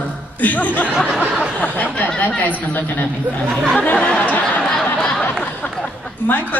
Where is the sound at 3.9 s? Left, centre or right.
Left.